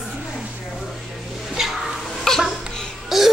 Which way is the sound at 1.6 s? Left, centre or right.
Centre.